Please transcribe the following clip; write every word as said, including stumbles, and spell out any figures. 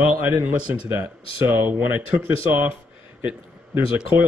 Well, I didn't listen to that. So when I took this off, it there's a coil.